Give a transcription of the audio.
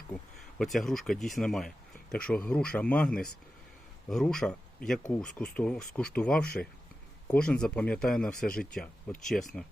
Оця грушка дійсно має. Так що груша Магнес, груша, яку скуштувавши, кожен запам'ятає на все життя. От чесно.